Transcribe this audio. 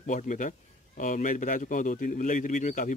Pot में था। और मैं बता चुका हूँ 2-3 मतलब इस बीच में काफ़ी।